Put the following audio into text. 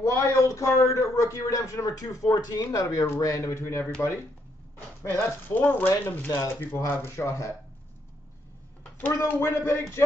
Wild card rookie redemption number 214. That'll be a random between everybody. Man, that's 4 randoms now that people have a shot at. For the Winnipeg